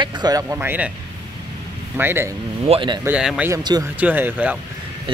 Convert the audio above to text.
Cách khởi động con máy này, máy để nguội này, bây giờ em máy em chưa hề khởi động.